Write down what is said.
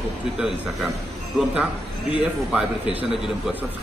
Twitter Instagram รวมทั้ง BF Mobile Application และอย่าลืมกด subscribe.